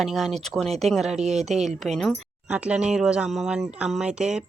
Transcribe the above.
పని కానిచ్చుకొని అయితే ఇంకా రెడీ అయితే వెళ్ళిపోయాను. అట్లనే ఈరోజు అమ్మ అయితే.